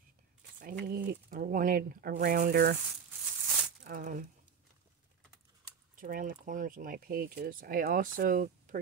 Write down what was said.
I need or wanted a rounder to round the corners of my pages. I also